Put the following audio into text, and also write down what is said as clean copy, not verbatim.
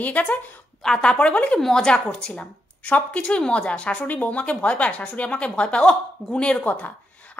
গেছে। আর তারপরে বলে কি মজা করছিলাম, সব কিছুই মজা। শাশুড়ি বৌমাকে ভয় পায়, শাশুড়ি আমাকে ভয় পায়, ও গুণের কথা।